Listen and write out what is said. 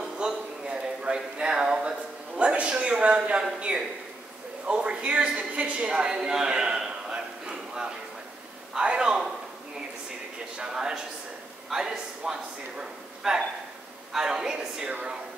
Looking at it right now, but let me show you around down here. Over here's the kitchen and No. Allow me. I don't need to see the kitchen. I'm not interested. I just want to see the room. In fact, I don't need to see a room.